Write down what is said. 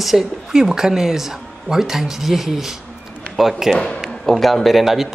Ese wibuka neza, wabitangiriye hehe? Okay, ubwa mbere.